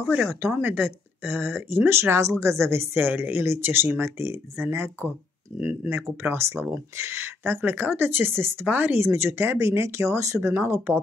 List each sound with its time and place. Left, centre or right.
0.0 s speech: right
0.4 s speech: right
1.9 s speech: right
8.6 s speech: right
10.5 s speech: right